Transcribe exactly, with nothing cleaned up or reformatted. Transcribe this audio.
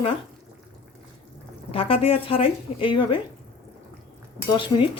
না, ঢাকা দেওয়া ছাড়াই এইভাবে দশ মিনিট।